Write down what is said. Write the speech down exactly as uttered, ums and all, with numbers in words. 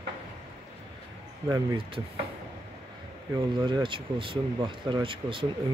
Ben büyüttüm. Yolları açık olsun, bahtları açık olsun.